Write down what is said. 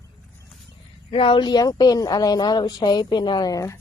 เราเลี้ยงเป็นอะไรนะ เราใช้เป็นอะไรนะ